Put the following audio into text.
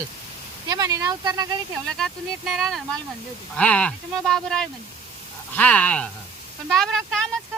ते म्हणे ना उतरणा गडी ठेवला का तू नीट नाही राहणार, मला म्हणले होते. हा. त्याच्यामुळे बाबूराव म्हणे. हा हा हा. पण बाबूराव कामच.